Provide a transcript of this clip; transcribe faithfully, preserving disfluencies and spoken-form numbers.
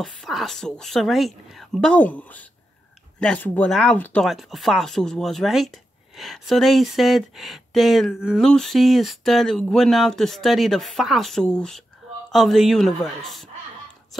Fossils, all right? Bones. That's what I thought fossils was, right? So they said that Lucy is study, went out to study the fossils of the universe. So